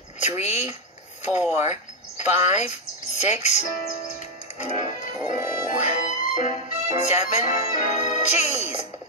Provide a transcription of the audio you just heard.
3, 4, 5, 6, 7. Cheese.